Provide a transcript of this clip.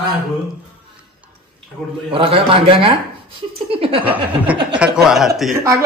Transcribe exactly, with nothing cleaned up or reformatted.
Aku. Aku dulu ya. Ora kaya manggang ah. Aku hati. Aku.